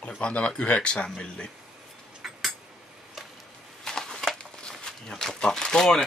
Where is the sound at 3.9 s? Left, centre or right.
Centre.